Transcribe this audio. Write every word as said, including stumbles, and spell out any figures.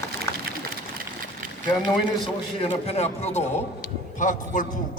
대한노인회 서울시연합회는 앞으로도 파크골프.